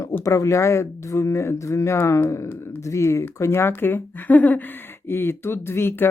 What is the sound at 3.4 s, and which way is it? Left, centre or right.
Speech, left.